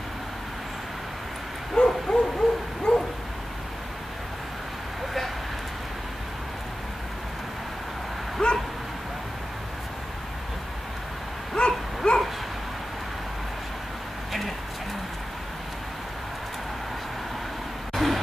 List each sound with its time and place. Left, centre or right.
1.8 s bow-wow: left
8.4 s dog: centre
11.5 s a sound: left
17.9 s vehicle: centre